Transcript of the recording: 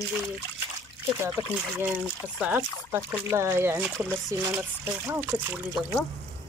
كتعطيك مزيان. خاصها تسقى كل سيمانه تسقيها وكتولي دغيا.